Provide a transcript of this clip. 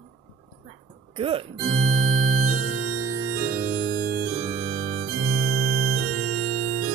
Good.